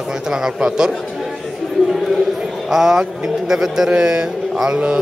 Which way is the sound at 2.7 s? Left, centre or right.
Centre.